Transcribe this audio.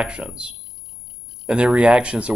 Reactions. And their reactions are